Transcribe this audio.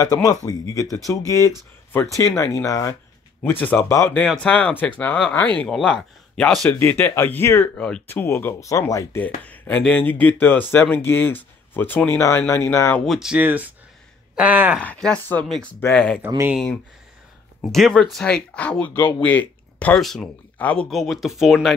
The monthly, you get the 2 gigs for $10.99, which is about damn time, TextNow. I ain't even gonna lie. Y'all should have did that a year or two ago, something like that. And then you get the 7 gigs for $29.99, which is, that's a mixed bag. I mean, give or take, I would go with, personally, I would go with the $4.99.